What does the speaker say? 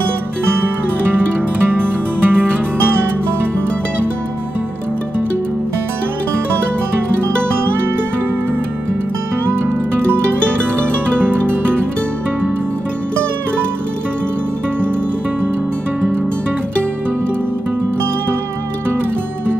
(no speech)